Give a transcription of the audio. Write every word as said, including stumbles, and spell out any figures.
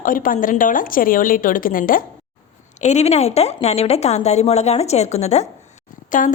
ഒരു പന്ത്രണ്ടോളം ചെറിയ ഉള്ളി ഇട്ട് കൊടുക്കുന്നുണ്ട്. എരിവിനായിട്ട് ഞാനിവിടെ കാന്താരി മുളകാണ് ചേർക്കുന്നത്. കാന്താ